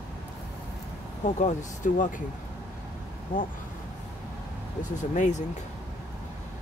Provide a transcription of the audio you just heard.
Oh god, it's still working. What? This is amazing.